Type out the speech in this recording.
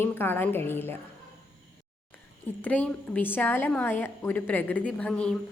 കാണാൻ കഴിയില്ല. ഇത്രയും വിശാലമായ ഒരു പ്രകൃതി ഭംഗിയും.